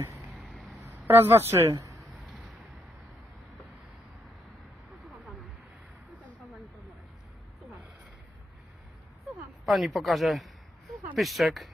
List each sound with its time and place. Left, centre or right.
0.3 s vehicle: centre
0.9 s speech: right
2.0 s a sound: centre
9.7 s speech: centre